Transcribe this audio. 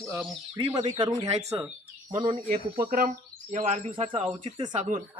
फ्रीमध्ये करून घ्यायचं म्हणून एक उपक्रम या वाढदिवसाचं औचित्य साधून.